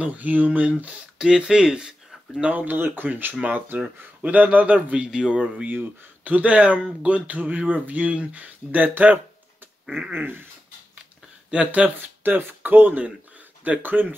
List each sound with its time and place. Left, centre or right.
0.0 s a man's voice: right
1.1 s speech: centre
2.4 s a man's voice: right; by 5.4 s centre
6.2 s a man's voice: right
10.1 s dog: right
11.5 s a man's voice: right
12.0 s speech: right